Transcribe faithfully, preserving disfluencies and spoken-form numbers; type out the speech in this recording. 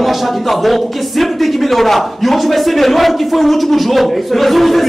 Achar que tá bom, porque sempre tem que melhorar. E hoje vai ser melhor do que foi o último jogo. Nós vamos vencer.